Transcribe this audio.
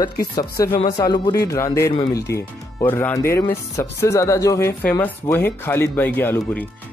की सबसे फेमस आलू पूरी रांदेर में मिलती है और रांदेर में सबसे ज़्यादा जो है फेमस वो है खालिद भाई की आलू पूरी।